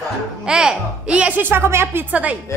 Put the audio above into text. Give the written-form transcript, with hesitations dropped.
É, e a gente vai comer a pizza daí.